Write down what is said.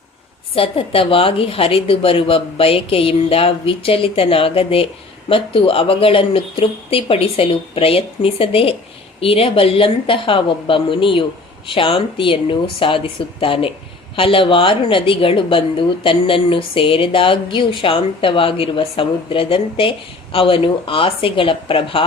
ಸತತವಾಗಿ ಹರಿದು ಬರುವ ಬಯಕೆಯಿಂದ ವಿಚಲಿತನಾಗದೆ ಮತ್ತು ಅವುಗಳನ್ನು ತೃಪ್ತಿಪಡಿಸಲು ಪ್ರಯತ್ನಿಸದೇ ಇರಬಲ್ಲಂತಹ ಒಬ್ಬ ಮುನಿಯು ಶಾಂತಿಯನ್ನು ಸಾಧಿಸುತ್ತಾನೆ. ಹಲವಾರು ನದಿಗಳು ಬಂದು ತನ್ನನ್ನು ಸೇರಿದಾಗ್ಯೂ ಶಾಂತವಾಗಿರುವ ಸಮುದ್ರದಂತೆ ಅವನು ಆಸೆಗಳ ಪ್ರಭಾವ.